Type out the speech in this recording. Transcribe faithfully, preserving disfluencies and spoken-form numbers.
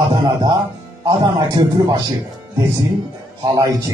Adana'da Adana Köprübaşı desin, halay çek.